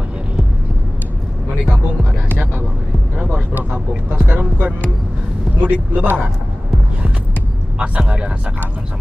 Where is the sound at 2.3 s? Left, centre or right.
Right.